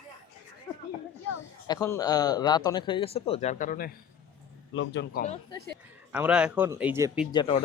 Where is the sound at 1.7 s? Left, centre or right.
Centre.